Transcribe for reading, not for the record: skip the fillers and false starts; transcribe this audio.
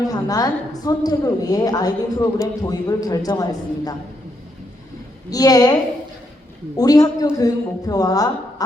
향한 선택을 위해 IB 프로그램 도입을 결정하였습니다. 이에 우리 학교 교육 목표와